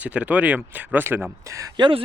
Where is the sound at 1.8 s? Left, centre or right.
Right.